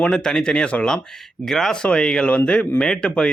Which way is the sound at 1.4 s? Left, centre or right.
Centre.